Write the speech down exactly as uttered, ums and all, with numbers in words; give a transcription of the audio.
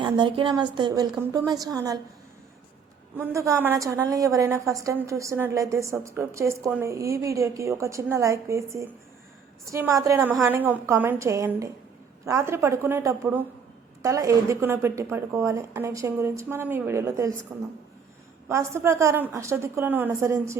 అందరికీ నమస్తే, welcome to my channel. ముందుగా మన ఛానల్ని ఎవరైనా ఫస్ట్ టైం చూస్తున్నట్లయితే సబ్స్క్రైబ్ చేసుకొని ఈ వీడియోకి ఒక చిన్న లైక్ వేసి శ్రీమాత్రే నమః అని కామెంట్ చేయండి. రాత్రి పడుకునేటప్పుడు తల ఏ దిక్కున పెట్టి పడుకోవాలి అనే విషయం గురించి మనం ఈ వీడియోలో తెలుసుకుందాం. వాస్తు ప్రకారం అష్టదిక్కులను అనుసరించి.